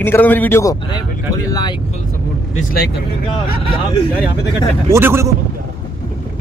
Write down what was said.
नहीं करोगे मेरी वीडियो को? अरे बिल्कुल like, full support, dislike करो। यार यहाँ पे देखो, वो देखो देखो।